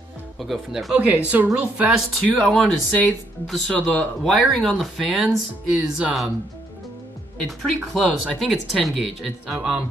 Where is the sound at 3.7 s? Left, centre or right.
Centre.